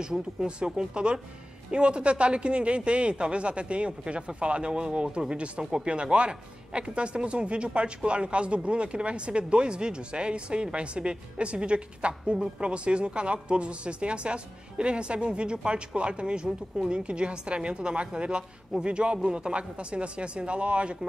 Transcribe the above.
Junto com o seu computador. E um outro detalhe que ninguém tem, talvez até tenham, porque já foi falado em outro vídeo, estão copiando agora, é que nós temos um vídeo particular. No caso do Bruno aqui, ele vai receber dois vídeos, é isso aí, ele vai receber esse vídeo aqui que está público para vocês no canal, que todos vocês têm acesso. Ele recebe um vídeo particular também junto com o link de rastreamento da máquina dele lá, um vídeo, ó, Bruno, tua máquina está saindo assim, assim da loja, como